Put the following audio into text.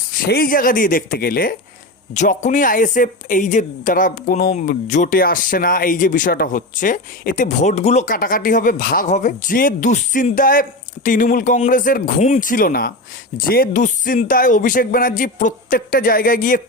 সেই জায়গা দিয়ে দেখতে গেলে যখনই আইএসএফ এই যে তারা কোনো জোটে আসছে না, এই যে বিষয়টা হচ্ছে, এতে ভোটগুলো কাটাকাটি হবে, ভাগ হবে। যে দুশ্চিন্তায় তৃণমূল কংগ্রেসের ঘুম ছিল না, যে দুশ্চিন্তায় অভিষেক ব্যানার্জি প্রত্যেকটা জায়গায় গিয়ে